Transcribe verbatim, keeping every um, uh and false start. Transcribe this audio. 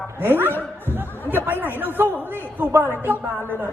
เฮ้ยมึงจะไปไหนเราสู้เขาสิ สู้บ้าอะไรตีบานเลยนะ